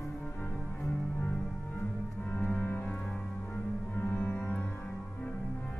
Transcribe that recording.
(no speech)